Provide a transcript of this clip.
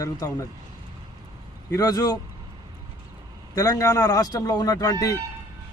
జరుగుతూ ఉన్నది. ఈరోజు తెలంగాణ రాష్ట్రంలో ఉన్నటువంటి